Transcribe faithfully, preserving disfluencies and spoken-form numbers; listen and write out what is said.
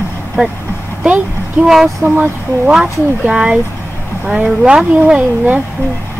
But thank you all so much for watching, you guys. I love you and never.